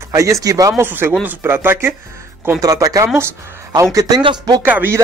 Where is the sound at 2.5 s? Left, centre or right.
Right.